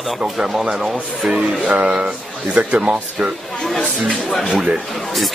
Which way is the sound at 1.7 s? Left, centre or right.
Right.